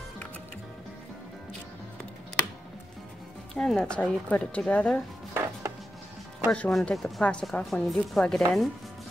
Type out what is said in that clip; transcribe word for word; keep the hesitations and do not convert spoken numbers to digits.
And that's how you put it together. Of course, you want to take the plastic off when you do plug it in.